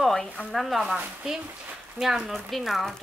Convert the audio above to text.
Poi andando avanti mi hanno ordinato.